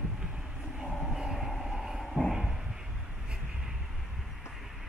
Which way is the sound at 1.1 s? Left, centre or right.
Centre.